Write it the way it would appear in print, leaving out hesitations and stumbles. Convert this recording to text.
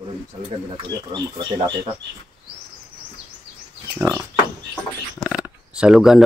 Salugan din nato para maklate-late ta. Oh. Salugan.